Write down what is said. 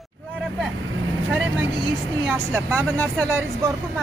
Klara opa, qarang, menga eshiting yaxshilab. Mana bu narsalaringiz bor-ku.